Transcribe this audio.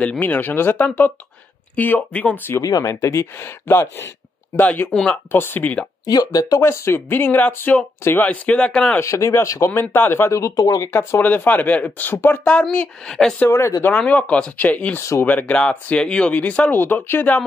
Del 1978, io vi consiglio vivamente di dargli una possibilità. Io, detto questo, io vi ringrazio. Se vi va, iscrivetevi al canale, lasciate mi piace, commentate, fate tutto quello che cazzo volete fare per supportarmi, e se volete donarmi qualcosa c'è il super grazie. Io vi risaluto, ci vediamo.